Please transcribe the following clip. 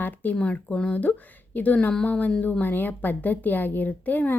ಆರತಿ ಮಾಡ್ಕೊಳೋದು ಇದು ನಮ್ಮ ಒಂದು ಮನೆಯ ಪದ್ಧತಿಯಾಗಿರುತ್ತೆ.